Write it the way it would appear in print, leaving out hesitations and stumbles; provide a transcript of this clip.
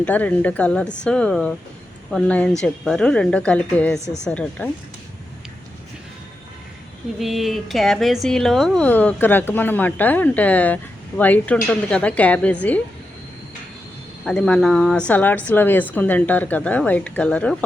రెండు కలర్స్ ఉన్నాయని చెప్పారు, రెండు కలిపి వేసేసారట. ఇవి క్యాబేజీలో ఒక రకం అనమాట. అంటే వైట్ ఉంటుంది కదా క్యాబేజీ, అది మన సలాడ్స్లో వేసుకుని తింటారు కదా వైట్ కలరు.